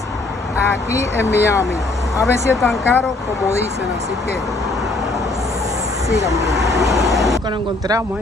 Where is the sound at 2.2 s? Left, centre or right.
Centre.